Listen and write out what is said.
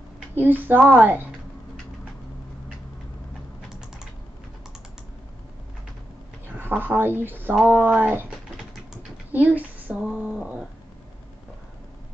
You thought. Haha, you thought. You thought.